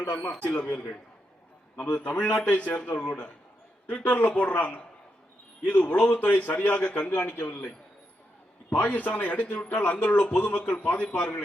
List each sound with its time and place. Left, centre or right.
1.8 s a man's voice: left
8.7 s a man's voice: left